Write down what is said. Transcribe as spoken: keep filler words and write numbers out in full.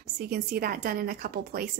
So you can see that done in a couple places.